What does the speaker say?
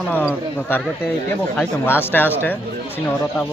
No target tei teibo phai tongo aste aste chini oro tabuk.